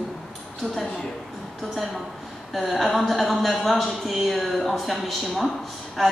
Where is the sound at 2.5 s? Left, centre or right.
Centre.